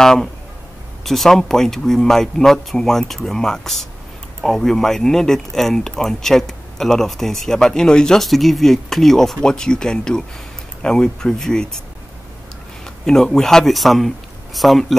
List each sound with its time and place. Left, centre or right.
0.0 s speech: centre
12.8 s speech: centre